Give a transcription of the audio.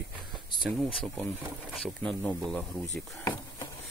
Стянул, чтоб на дно было грузик.